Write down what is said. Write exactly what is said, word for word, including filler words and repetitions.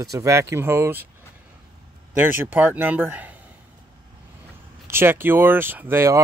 It's a vacuum hose. There's your part number. Check yours. They are.